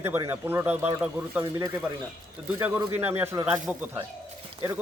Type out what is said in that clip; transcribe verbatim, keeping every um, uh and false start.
পারি না, পনেরোটা বারোটা গরু তো আমি মিলাইতে পারি না, তো দুইটা গরু কিনে আমি আসলে রাখবো কোথায়? এরকম।